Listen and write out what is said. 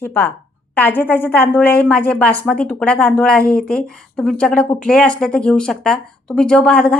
हे पहा, ताजे ताजे तांदूळ आहे. माझे बासमती तुकडा तांदूळ आहे इथे. तुमच्याकडे कुठलेही असले तर घेऊ शकता. तुम्ही जो भात.